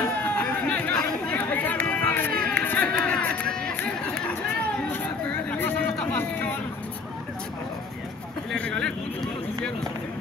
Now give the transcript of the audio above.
Le regalé el punto, no lo quisieron.